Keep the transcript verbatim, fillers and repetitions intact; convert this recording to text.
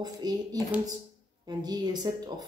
of إيه events، يعني دي set of.